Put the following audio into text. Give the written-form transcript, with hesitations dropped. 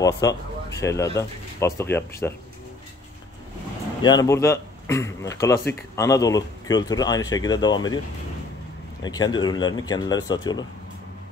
Devasa şeylerden bastık yapmışlar. Yani burada klasik Anadolu kültürü aynı şekilde devam ediyor. Kendi ürünlerini kendileri satıyorlar.